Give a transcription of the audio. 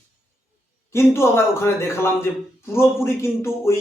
কিন্তু আবার ওখানে দেখালাম যে পুরোপুরি কিন্তু ওই